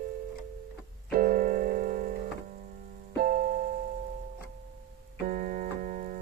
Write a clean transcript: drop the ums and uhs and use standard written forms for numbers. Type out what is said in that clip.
(no speech)